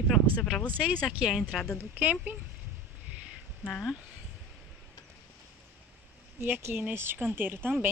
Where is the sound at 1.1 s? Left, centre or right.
Centre.